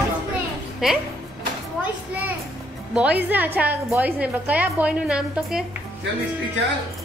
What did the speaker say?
હે? બોયઝ. અચ્છા, બોયઝ ને. કયા બોયનું નામ તો કે? ચાલ મિસ્ત્રી, ચાલ.